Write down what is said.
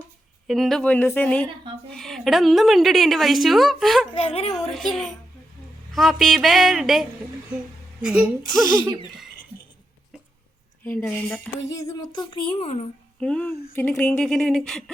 എന്ത് പൊന്നൂസേ നീ? എടാ, ഒന്നും മിണ്ടടി എന്റെ വൈശു. ഇതെങ്ങനെ മുറിക്കുന്നേ? Happy birthday. വേണ്ട വേണ്ട. അയ്യോ, ഇത് മൊത്തം ക്രീമാണോ? പിന്നെ ക്രീം കേക്കിന് പിന്നെ.